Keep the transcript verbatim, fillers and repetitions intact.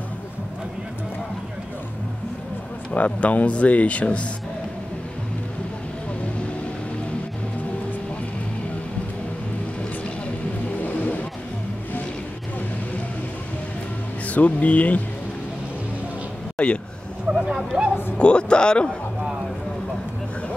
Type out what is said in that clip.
Lá estão os eixos. Subi, hein? Olha. Cortaram.